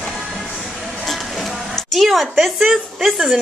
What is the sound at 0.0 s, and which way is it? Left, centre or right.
Music, centre.